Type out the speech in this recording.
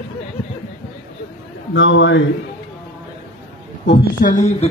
Now I officially